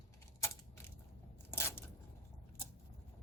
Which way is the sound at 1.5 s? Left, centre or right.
Centre.